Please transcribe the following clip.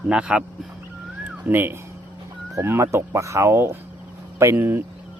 นะครับ นี่ ผมมาตกปลาเขา เป็น